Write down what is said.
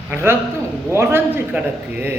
ரத்தம் உறைஞ்சு கிடக்கு.